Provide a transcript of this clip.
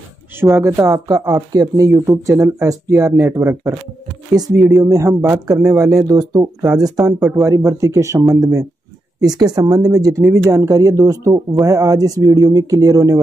स्वागत है आपका आपके अपने YouTube channel SPR network पर। इस वीडियो में हम बात करने वाले हैं दोस्तों राजस्थान पटवारी भर्ती के संबंध में। इसके संबंध में जितनी भी जानकारी है दोस्तों वह आज इस वीडियो में क्लियर होने वाली।